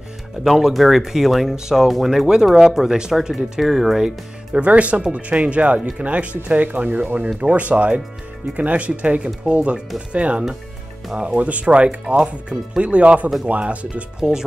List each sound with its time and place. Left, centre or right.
0.4 s speech: centre
4.6 s speech: right
5.8 s speech: centre
6.0 s speech: right